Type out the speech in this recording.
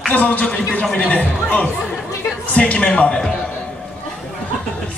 じゃあそのちょっと一平ちゃんも入れて、正規メンバーで。